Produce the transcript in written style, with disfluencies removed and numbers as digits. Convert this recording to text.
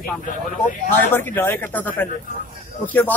वो फाइबर की ढलाई करता था पहले, उसके बाद।